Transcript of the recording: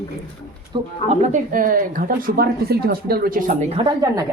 তো আপনাদের Ghatal super speciality hospital রয়েছে সামনে, ঘাটাল যান না কেন?